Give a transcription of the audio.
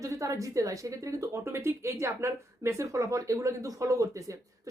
যদি তারা জিতে যায় সেক্ষেত্রে কিন্তু অটোমেটিক এই যে আপনার ম্যাচের ফলাফল এগুলো কিন্তু ফলো করতেছে। তো